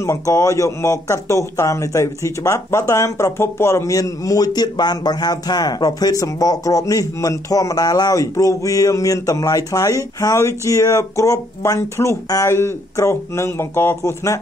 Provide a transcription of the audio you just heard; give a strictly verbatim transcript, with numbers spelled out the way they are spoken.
បង្កយកមកកាត់ទោសតាមនីតិវិធីច្បាប់។ បើតាមប្រភពព័ត៌មានមួយទៀតបានបង្ហើបថា ប្រភេទសម្បកគ្រាប់នេះមិនធម្មតាឡើយ ព្រោះវាមានតម្លៃថ្លៃ ហើយជាគ្រាប់បាញ់ធ្លុះអាវក្រោះនិងបង្កគ្រោះថ្នាក់។